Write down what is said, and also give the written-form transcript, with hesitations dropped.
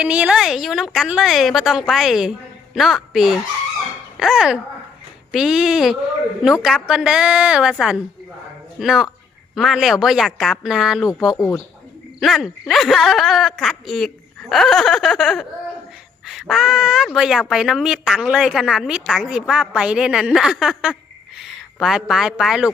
นี่เลย อยู่นำกันเลย บ่ต้องไป เนาะปี เออ ปี หนูกลับก่อนเด้อ ว่าซั่น เนาะ มาแล้วบ่อยากกลับนะ ลูกพ่ออูฐ นั่น ขัดอีก ป๊าด บ่อยากไปนำมีตังเลย ขนาดมีตังสิพาไปเด้นั่นนะ ไปไปไปลูก